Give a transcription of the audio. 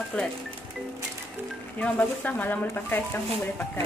Coklat. Memang bagus lah, malam boleh pakai, siang pun boleh pakai.